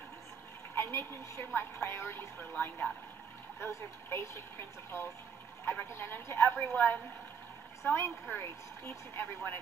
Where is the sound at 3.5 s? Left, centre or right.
Left.